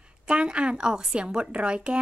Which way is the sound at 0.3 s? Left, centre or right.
Right.